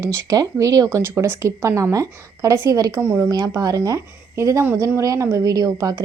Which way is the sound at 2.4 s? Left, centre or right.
Right.